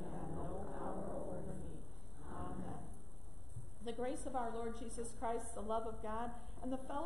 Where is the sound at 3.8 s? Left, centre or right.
Centre.